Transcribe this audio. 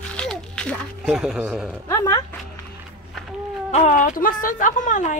Ja. Mama? Oh, du machst sonst auch immer allein.